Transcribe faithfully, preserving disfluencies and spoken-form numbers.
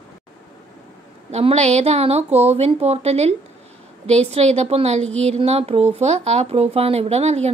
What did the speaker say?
നമ്മൾ ഏതാണോ കോവിൻ പോർട്ടലിൽ രജിസ്റ്റർ ചെയ്തപ്പോൾ നൽകിയിരുന്ന പ്രൂഫ്, ആ പ്രൂഫാണ് ഇവിടെ നൽകേണ്ടത്.